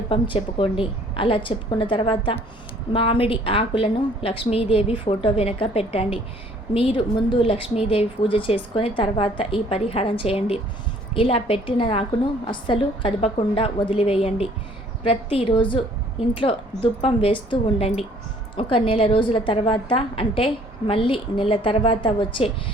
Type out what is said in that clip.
చెప్పుకోండి. అలా చెప్పుకున్న తర్వాత మామిడి ఆకులను లక్ష్మీదేవి ఫోటో వెనక పెట్టండి. మీరు ముందు లక్ష్మీదేవి పూజ చేసుకొని తర్వాత ఈ పరిహారం చేయండి. ఇలా పెట్టిన ఆకును అస్సలు కదపకుండా వదిలివేయండి. ప్రతిరోజు ఇంట్లో ధూపం వేస్తూ ఉండండి. ఒక నెల రోజుల తర్వాత, అంటే మళ్ళీ నెల తర్వాత వచ్చే.